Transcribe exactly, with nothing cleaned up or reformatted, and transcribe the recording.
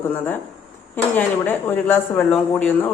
ഇനി ഞാനിവിടെ ഒരു ഗ്ലാസ് വെള്ളവും കൂടി ഒന്ന്.